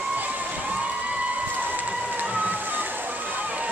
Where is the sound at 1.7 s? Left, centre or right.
Right.